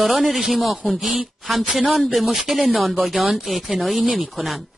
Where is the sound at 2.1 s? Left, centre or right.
Centre.